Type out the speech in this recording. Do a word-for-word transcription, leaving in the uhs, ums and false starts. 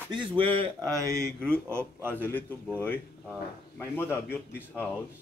This is where I grew up as a little boy. Uh, my mother built this house.